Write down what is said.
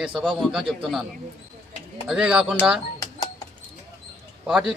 సభాముఖంగా చెప్తున్నాను. అదే కాకుండా పార్టీ.